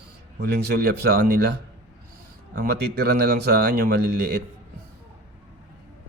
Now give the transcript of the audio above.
Huling sulyap sa kanila. Ang matitira na lang sa akin yung maliliit.